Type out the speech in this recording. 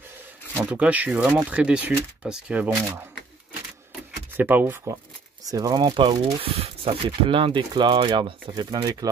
En tout cas, je suis vraiment très déçu parce que bon, c'est pas ouf quoi. C'est vraiment pas ouf. Ça fait plein d'éclats, regarde, ça fait plein d'éclats.